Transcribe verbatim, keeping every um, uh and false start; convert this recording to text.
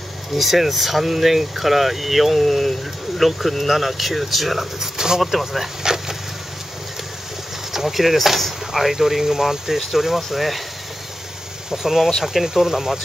にせんさんねんからよん、ろく、なな、きゅう、じゅうなんてずっと残ってますね。とても綺麗です。アイドリングも安定しておりますね。そのまま車検に通るのは間違